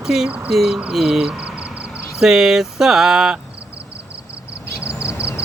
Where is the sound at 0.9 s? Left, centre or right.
Centre.